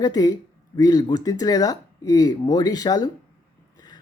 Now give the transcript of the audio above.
సంగతి వీళ్ళు గుర్తించలేదా ఈ మోడీ షాలు?